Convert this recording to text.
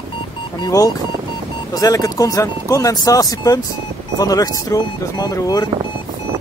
Aan die wolk. Dat is eigenlijk het condensatiepunt van de luchtstroom. Dus met andere woorden,